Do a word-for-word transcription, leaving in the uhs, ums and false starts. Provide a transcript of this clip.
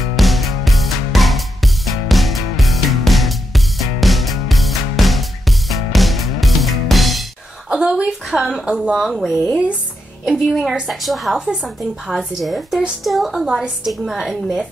Although we've come a long ways in viewing our sexual health as something positive, there's still a lot of stigma and myth.